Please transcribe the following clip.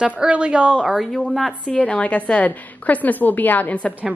Stuff early, y'all, or you will not see it. And like I said, Christmas will be out in September.